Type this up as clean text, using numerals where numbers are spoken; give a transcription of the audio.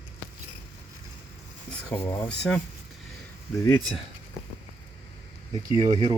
Сховався. Дивіться, який огірок.